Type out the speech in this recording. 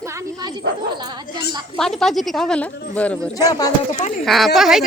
पाणी पाहिजे का मला? बरं बरं. हा, आहे.